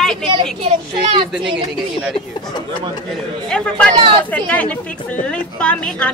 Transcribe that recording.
She is the ningy ningy in the ears. Everybody knows that Nightly Fix live for me and.